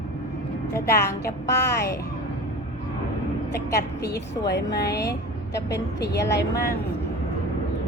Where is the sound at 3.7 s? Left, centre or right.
Left.